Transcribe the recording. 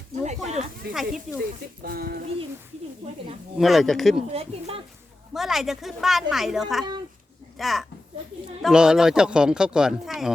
หนูคุยอยู่ถ่ายคลิปอยู่ เมื่อไหร่จะขึ้น เมื่อไหร่จะขึ้นบ้านใหม่เหรอคะจะต้อง รอเจ้าของเขาก่อน ใช่